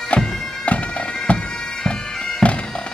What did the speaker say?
(no speech)